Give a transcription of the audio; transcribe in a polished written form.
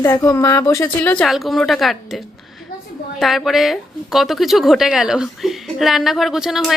দেখো মা বসেছিল চাল কুমড়োটা কাটতে, তারপরে কত কিছু ঘটে গেল। রান্নাঘর গোছানো হয়ে।